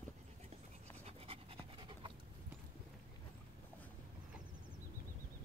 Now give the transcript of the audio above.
(no speech)